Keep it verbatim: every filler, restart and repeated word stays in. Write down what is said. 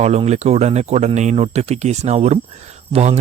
உங்களுக்கு உடனுக்குடனே நோட்டிஃபிகேஷனாக வரும். வாங்க.